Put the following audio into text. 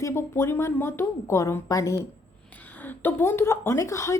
দেব পরিমাণ মতো গরম পানি। তো বন্ধুরা, অনেকে হয়তো